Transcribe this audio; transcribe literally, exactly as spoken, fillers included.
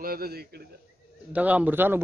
دغه امبروتانو.